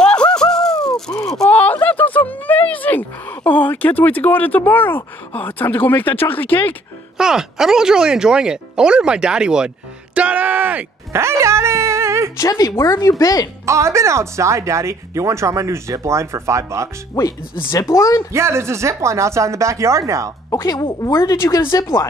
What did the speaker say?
Oh, that was amazing! Oh, I can't wait to go on it tomorrow. Oh, time to go make that chocolate cake. Huh, everyone's really enjoying it. I wonder if my daddy would. Daddy! Hey, Daddy! Jeffy, where have you been? Oh, I've been outside, Daddy. Do you want to try my new zip line for $5? Wait, zip line? Yeah, there's a zip line outside in the backyard now. Okay, well, where did you get a zip line?